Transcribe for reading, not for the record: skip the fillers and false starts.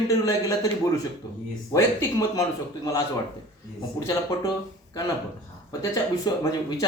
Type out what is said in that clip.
इंटरव्ह्यूला गेला तरी बोलू शकतो, वैयक्तिक मत मांडू शकतो की मला असं वाटतंय. मग पुढच्याला पटो का न पटो, पण त्याच्या विश्व म्हणजे विचार.